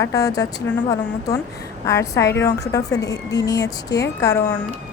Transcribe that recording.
কাটা যাচ্ছিল না ভালো মতন। আর সাইডের অংশটা ফেলে দিইনি আজকে, কারণ।